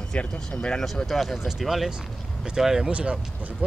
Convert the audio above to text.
Conciertos, en verano sobre todo hacen festivales, festivales de música, por supuesto.